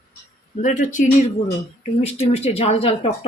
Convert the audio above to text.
বন্ধুরা, একটু চিনির গুঁড়ো, একটু মিষ্টি মিষ্টি ঝাল ঝাল টক।